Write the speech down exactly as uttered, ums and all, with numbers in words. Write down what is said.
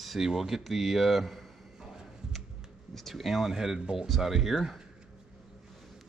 Let's see, we'll get the uh, these two Allen headed bolts out of here.